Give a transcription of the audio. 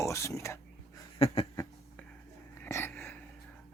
먹었습니다.